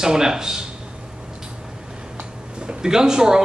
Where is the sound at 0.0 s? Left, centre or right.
Centre.